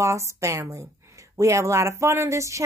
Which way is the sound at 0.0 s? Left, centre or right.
Right.